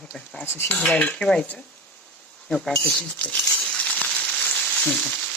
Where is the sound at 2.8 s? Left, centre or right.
Centre.